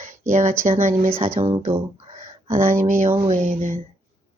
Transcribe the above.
이와 같이 하나님의 사정도 하나님의 영 외에는.